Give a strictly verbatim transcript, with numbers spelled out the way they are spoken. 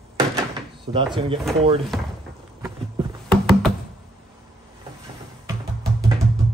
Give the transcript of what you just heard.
So that's gonna get poured.